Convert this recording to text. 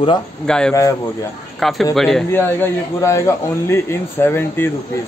पूरा गायब। गायब हो गया। काफी बढ़िया। भी आएगा, ये पूरा आएगा only in 70 rupees.